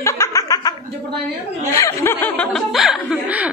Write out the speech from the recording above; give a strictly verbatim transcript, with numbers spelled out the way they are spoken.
Jawab pertanyaannya apa gimana?